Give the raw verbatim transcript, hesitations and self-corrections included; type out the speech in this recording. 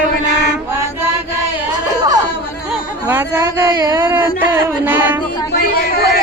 वाजा गयरतवना.